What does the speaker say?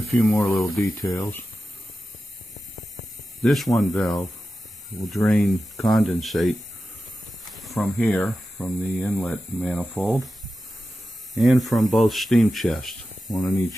A few more little details. This one valve will drain condensate from here, from the inlet manifold, and from both steam chests, one on each.